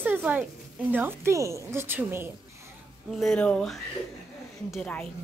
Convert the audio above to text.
This is like nothing to me. Little did I